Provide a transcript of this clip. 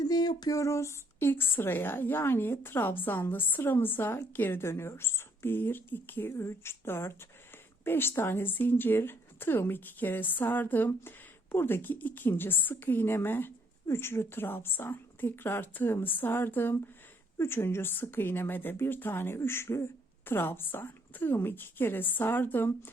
Ne yapıyoruz? İlk sıraya, yani trabzanlı sıramıza geri dönüyoruz. 1, 2, 3, 4, 5 tane zincir, tığımı iki kere sardım. Buradaki ikinci sık iğneme üçlü trabzan. Tekrar tığımı sardım. Üçüncü sık iğneme de bir tane üçlü trabzan. Tığımı iki kere sardım.